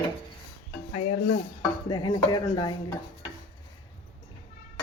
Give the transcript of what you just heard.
വയറിന് ദഹനക്കേടുണ്ടായെങ്കിലും.